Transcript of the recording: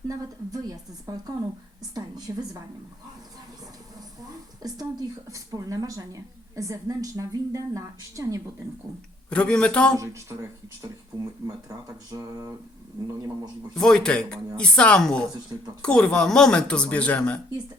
Nawet wyjazd z balkonu staje się wyzwaniem. Stąd ich wspólne marzenie. Zewnętrzna winda na ścianie budynku. Robimy to? Powyżej 4 i 4,5 metra, także no nie ma możliwości Wojtek i Samu. Kurwa, moment to zbierzemy. Jest